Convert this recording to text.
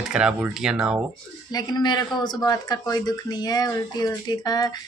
खराब, उल्टियाँ ना हो। लेकिन मेरे को उस बात का कोई दुख नहीं है उल्टी उल्टी का।